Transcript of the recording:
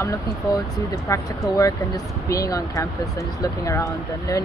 I'm looking forward to the practical work and just being on campus and just looking around and learning.